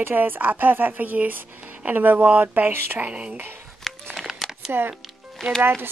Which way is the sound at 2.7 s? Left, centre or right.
Right.